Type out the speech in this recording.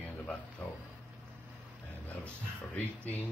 End of October. And that was for 18